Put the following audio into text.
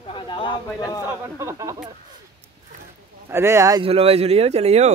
अरे यार झूलो भाई झूलियो चलियो।